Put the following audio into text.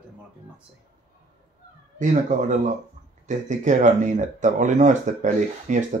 Molempiin matseihin. Viime kaudella tehtiin kerran niin, että oli naisten peli, miesten.